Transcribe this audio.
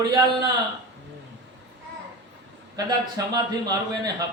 ખોડિયાલના કદાચ ક્ષમાથી મારું એને.